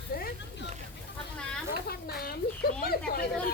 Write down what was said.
ผักน้ำ ผักน้ำ แต่เอิ้น